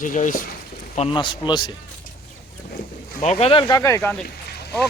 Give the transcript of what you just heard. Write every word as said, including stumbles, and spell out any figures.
पंचेचाळीस पन्नास प्लस आहे. भाव काय जाईल काका हे कांदे? ओ.